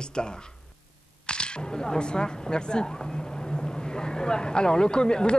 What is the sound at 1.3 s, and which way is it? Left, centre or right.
Speech, left.